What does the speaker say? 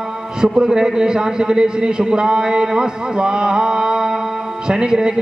शुक्र ग्रह की शांति के लिए श्री शुक्राय नमः स्वाहा। शनि ग्रह की।